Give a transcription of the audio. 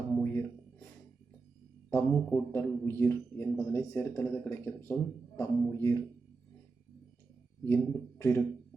தம்முயிர். தம் கூட்டல் உயிர் என்பதனைச் சேர்த்தெழுதக் கிடைக்கும் சொல் தம்முயிர். இன்புற்றிரு.